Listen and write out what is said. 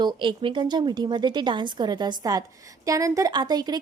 एकमेकांच्या मिठीमध्ये ते डान्स करत असतात. त्यानंतर आता इकडे.